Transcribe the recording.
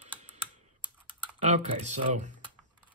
Okay, so.